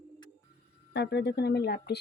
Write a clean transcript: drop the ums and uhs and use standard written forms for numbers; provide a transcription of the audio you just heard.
তারপরে দেখুন আমি লাপটি।